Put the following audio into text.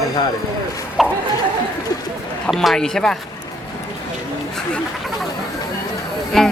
ทำไมใช่ป่ะ